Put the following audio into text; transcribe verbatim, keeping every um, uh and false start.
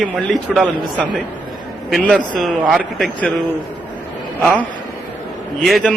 మళ్ళీ చూడాలనిపిస్తుంది. Pillars, architecture, ఏ జన్మ.